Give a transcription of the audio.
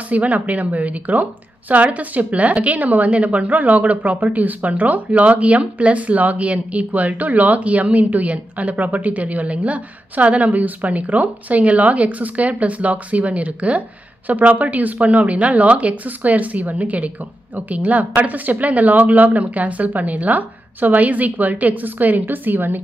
C1 அப்படியே நம்ம எழுதிக்கிறோம். ஸோ அடுத்த ஸ்டெப்பில் அகைன் நம்ம வந்து என்ன பண்ணுறோம், லாகோட ப்ராப்பர்ட்டி யூஸ் பண்ணுறோம். Log m plus log n equal to log m into n, அந்த ப்ராப்பர்ட்டி தெரியும் இல்லைங்களா? ஸோ அதை நம்ம யூஸ் பண்ணிக்கிறோம். ஸோ இங்கே log x square plus log c1 இருக்குது. So property use பண்ணோம் அப்படின்னா log x square c1 கிடைக்கும். ஓகேங்களா? அடுத்த ஸ்டெப்பில் இந்த லாக் லாக் நம்ம கேன்சல் பண்ணிடலாம். So y is equal to x square into c1.